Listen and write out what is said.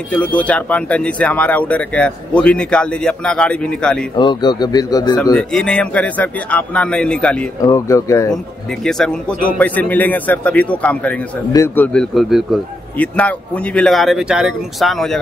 चलो 2, 4, 5 टन जैसे हमारा ऑर्डर है वो भी निकाल दीजिए, अपना गाड़ी भी निकालिए। ओके ओके, बिल्कुल बिल्कुल। समझे? ये नहीं हम करें सर कि अपना नहीं निकालिए। Okay okay. देखिए सर, उनको दो पैसे मिलेंगे सर तभी तो काम करेंगे सर। बिल्कुल बिल्कुल बिल्कुल। इतना पूंजी भी लगा रहे बेचारे को नुकसान हो जाएगा।